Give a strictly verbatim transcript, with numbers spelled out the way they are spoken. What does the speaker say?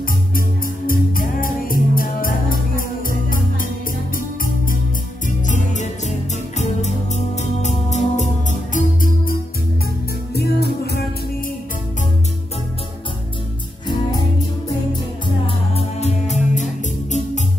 Darling, I love you. Do you think me cruel? You hurt me and you make me cry.